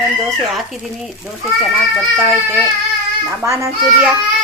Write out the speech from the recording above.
ಒಂದು ದೋಸೆ ಹಾಕಿದ್ದೀನಿ, ದೋಸೆ ಚೆನ್ನಾಗಿ ಬರ್ತಾ ಐತೆ. ನಮಾನ ಸೂರ್ಯ.